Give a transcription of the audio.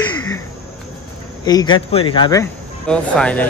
ए गत परी का बे। तो फायनल।